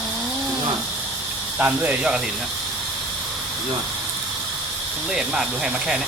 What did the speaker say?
สุดยอด ตามด้วยยอดกระถินนะ สุดยอด ทุเรศมากดูให้มาแค่นี้